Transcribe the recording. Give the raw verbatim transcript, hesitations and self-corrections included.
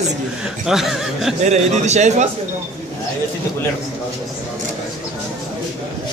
هنا ايدي دي شايفها؟ أيوه سيدي كلها.